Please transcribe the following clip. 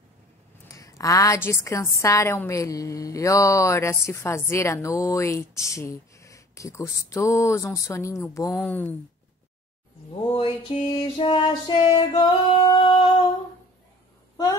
Ah, descansar é o melhor a se fazer à noite. Que gostoso um soninho bom. Noite já chegou.